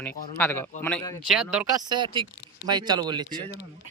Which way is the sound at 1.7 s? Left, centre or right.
Centre.